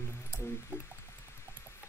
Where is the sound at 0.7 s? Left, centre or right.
Right.